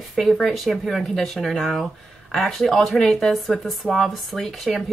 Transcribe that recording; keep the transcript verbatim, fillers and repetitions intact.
Favorite shampoo and conditioner now. I actually alternate this with the Suave Sleek shampoo.